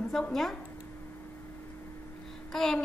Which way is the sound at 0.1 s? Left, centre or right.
Centre.